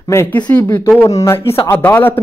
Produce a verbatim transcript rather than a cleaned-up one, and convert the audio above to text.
मैं किसी भी तौर न इस अदालत।